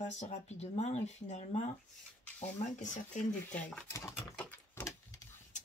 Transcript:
Passe rapidement et finalement on manque certains détails.